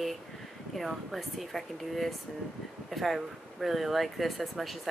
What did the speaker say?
You know, let's see if I can do this and if I really like this as much as